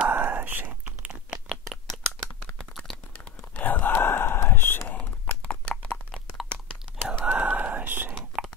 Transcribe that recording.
Relaxem, relaxem, relaxem.